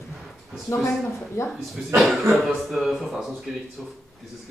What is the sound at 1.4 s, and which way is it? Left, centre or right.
Speech, left.